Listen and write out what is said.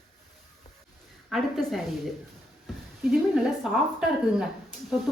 அடுத்த saree இது. இதுவுமே நல்லா சாஃப்டாக இருக்குதுங்க. தொட்டு.